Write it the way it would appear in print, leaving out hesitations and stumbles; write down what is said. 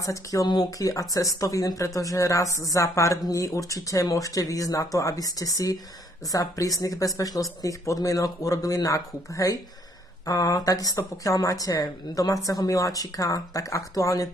kg múky a cestovín, pretože raz za pár dní určite môžete výjsť na to, aby ste si za prísnych bezpečnostných podmienok urobili nákup, hej. A takisto pokiaľ máte domáceho miláčika, tak aktuálne